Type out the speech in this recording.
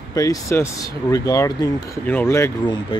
Spaces regarding, you know, leg room.